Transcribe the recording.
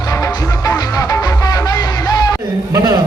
మన.